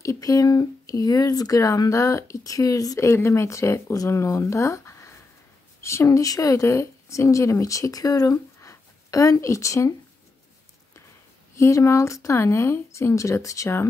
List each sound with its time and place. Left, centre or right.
0.0 s speech: left
3.1 s a woman's voice: left
8.5 s a sound: left
11.5 s a woman's voice: left